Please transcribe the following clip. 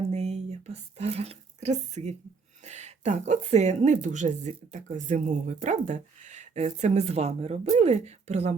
Неї я поставила. Красиві. Так, оце не дуже таке зимове, правда? Це ми з вами робили.